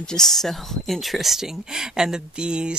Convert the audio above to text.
Just so interesting. And the bees.